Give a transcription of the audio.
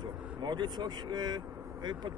Może coś.